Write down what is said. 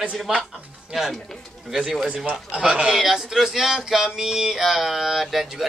Nasi lemak. Kan? Terima kasih buat nasi lemak. Okey, seterusnya kami dan juga.